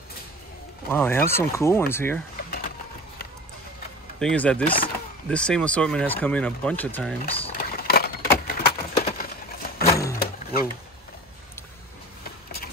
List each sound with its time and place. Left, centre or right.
0.8 s speech: centre
4.2 s speech: centre
4.6 s speech: centre
5.3 s speech: centre
7.4 s a sound: left
10.1 s vehicle: left